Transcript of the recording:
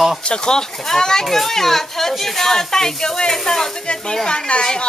10块。啊，来各位啊，特地的带各位到这个地方来啊。